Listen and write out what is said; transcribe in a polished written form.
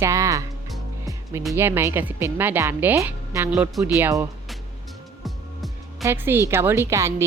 จ้า มื้อนี้ยายไหมก็สิเป็นมาดามเด้นั่งรถผู้เดียว แท็กซี่กับบริการด